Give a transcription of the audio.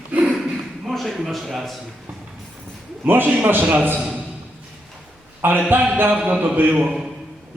Może i masz rację. Może i masz rację. Ale tak dawno to było.